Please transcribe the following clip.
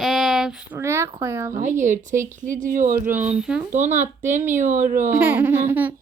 Şuraya koyalım. Hayır, tekli diyorum. Hı? Donat demiyorum. Heh.